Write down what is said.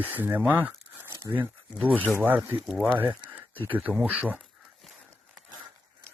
Нема, він дуже вартий уваги тільки тому, що.